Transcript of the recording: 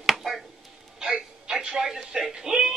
I tried to think.